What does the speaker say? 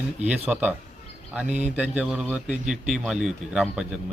हे स्वतः आणि त्यांच्याबरोबर त्यांची टीम आली होती ग्रामपंचायत.